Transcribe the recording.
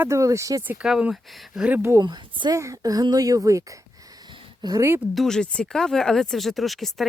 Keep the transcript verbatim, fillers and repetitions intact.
Радували ще цікавим грибом. Це гнойовик. Гриб дуже цікавий, але це вже трошки старий.